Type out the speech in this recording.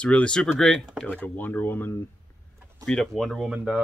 It's really super great. Got like a Wonder Woman, beat up Wonder Woman doll.